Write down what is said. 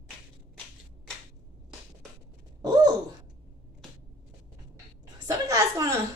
Ooh. Some of you guys gonna